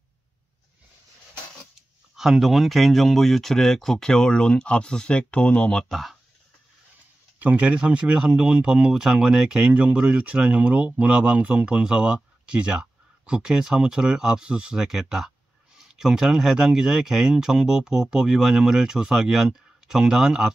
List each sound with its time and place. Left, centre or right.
2.1 s speech: centre
7.3 s speech: right
7.7 s speech: right
14.8 s speech: centre